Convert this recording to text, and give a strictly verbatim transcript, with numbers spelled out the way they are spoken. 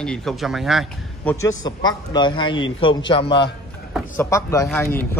hai không hai hai, một chiếc Spark đời hai nghìn không trăm, Spark đời hai nghìn.